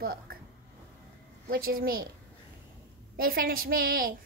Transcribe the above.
Book, which is me. They finished me.